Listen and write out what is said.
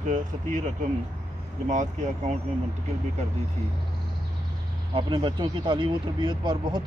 ख़तीर रकम जमात के अकाउंट में मुंतकिल भी कर दी थी। अपने बच्चों की तालीम व तरबियत पर बहुत।